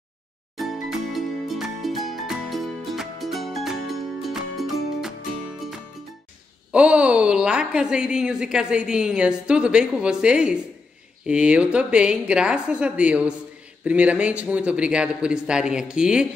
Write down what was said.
Olá, caseirinhos e caseirinhas, tudo bem com vocês? Eu tô bem, graças a Deus. Primeiramente, muito obrigada por estarem aqui.